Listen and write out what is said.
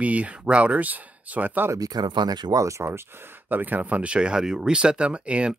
routers. So I thought it'd be kind of fun, actually wireless routers. That'd be kind of fun to show you how to reset them and